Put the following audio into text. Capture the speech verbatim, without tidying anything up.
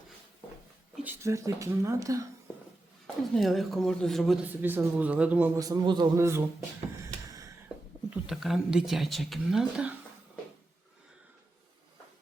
І четверта кімната. З неї легко можна зробити собі санвузол. Я думаю, бо санвузол внизу. Тут така дитяча кімната.